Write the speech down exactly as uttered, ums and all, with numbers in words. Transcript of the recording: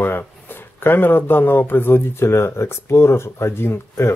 Камера данного производителя Explorer один эс.